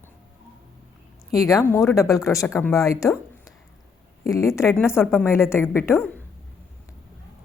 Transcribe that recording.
ಈಗ 3 double crochet ಕಂಬ ಆಯಿತು. ಇಲ್ಲಿ ಥ್ರೆಡ್ನ ಸ್ವಲ್ಪ ಮೇಲೆ ತೆಗೆದುಬಿಟ್ಟು.